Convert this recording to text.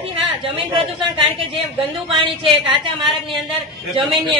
હા, જમીન પ્રદૂષણ, કારણ કે જે ગંદુ પાણી છે કાચા માર્ગની અંદર જમીનની.